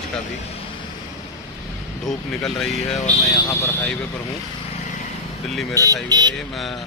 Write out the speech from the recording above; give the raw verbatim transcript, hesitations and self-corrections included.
का भी धूप निकल रही है और मैं यहाँ पर हाईवे पर हूँ, दिल्ली मेरठ हाईवे है ये। मैं।